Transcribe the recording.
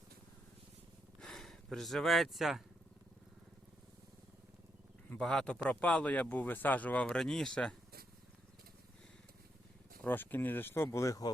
Приживеться. Багато пропало, я був висаджував раніше. Трошки не зійшло, були холодні.